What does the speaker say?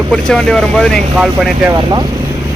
பிடிச்ச வண்டி வரும்போது நீங்கள் கால் பண்ணிகிட்டே வரலாம்.